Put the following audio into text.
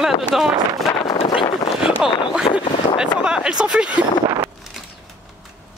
Là dedans, ils sont là. Oh non, elle s'en va, elle s'enfuit.